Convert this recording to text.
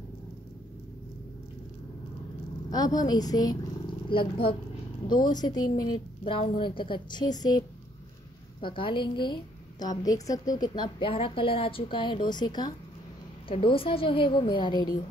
अब हम इसे लगभग 2 से 3 मिनट ब्राउन होने तक अच्छे से पका लेंगे। तो आप देख सकते हो कितना प्यारा कलर आ चुका है डोसे का। तो डोसा जो है वो मेरा रेडी।